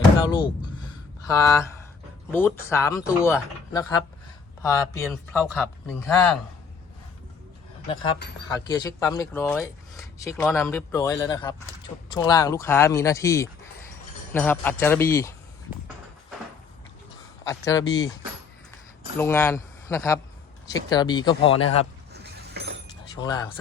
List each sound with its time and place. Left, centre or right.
0.3 s speech: centre
8.5 s speech: centre
17.4 s speech: centre
19.2 s speech: centre
22.1 s mechanisms: right
23.1 s speech: centre